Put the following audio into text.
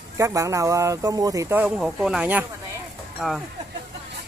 Các bạn nào có mua thì tới ủng hộ cô này nha.